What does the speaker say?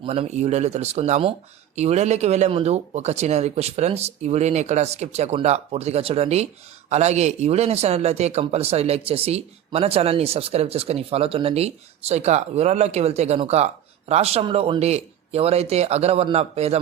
మనం ఈ వీడియోలో తెలుసుకుందాము. ఈ వీడియోలోకి వెళ్ళే ముందు ఒక చిన్న రిక్వెస్ట్ ఫ్రెండ్స్, ఈ వీడియోని ఎక్కడ స్కిప్ చేయకుండా పూర్తిగా చూడండి. అలాగే ఈ వీడియోని ఛానల్ అయితే కంపల్సరీ లైక్ చేసి మన ఛానల్ని సబ్స్క్రైబ్ చేసుకొని ఫాలో అవుతుండండి. సో ఇక వివరాల్లోకి వెళ్తే గనుక, రాష్ట్రంలో ఉండే ఎవరైతే అగ్రవర్ణ పేద